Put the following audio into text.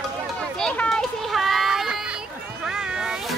Say hi, say hi. Hi.